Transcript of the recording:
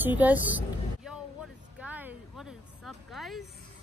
See you guys. Yo, what is up, guys?